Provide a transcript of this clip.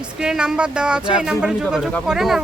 স্ক্রিনে নাম্বার দেওয়া আছে, এই নাম্বারে যোগাযোগ করেন। আর।